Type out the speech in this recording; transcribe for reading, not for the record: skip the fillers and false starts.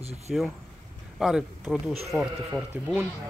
Zic eu. Are produs foarte, foarte bun.